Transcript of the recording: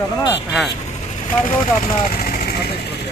না? হ্যাঁ। পার গরুটা আপনার।